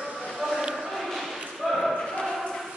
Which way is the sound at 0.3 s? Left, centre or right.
Centre.